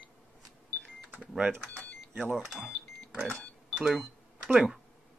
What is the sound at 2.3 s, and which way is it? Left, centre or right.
Speech, centre.